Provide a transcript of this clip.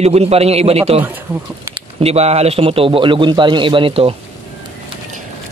Lugon pa rin yung iba nito. Hindi pa halos tumutubo. Lugon pa rin yung iba nito.